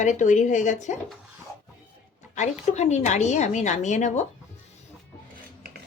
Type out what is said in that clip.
তৈরি হয়ে গেছে। আর একটুখানি নাড়িয়ে আমি নামিয়ে নেব।